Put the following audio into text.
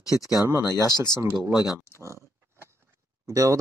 Ketgan mana yashil simga ulagan. Bu yoqda.